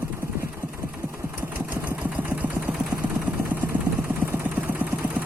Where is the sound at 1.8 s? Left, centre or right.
Right.